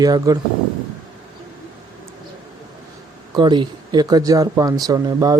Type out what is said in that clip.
આગળ કડી 1522.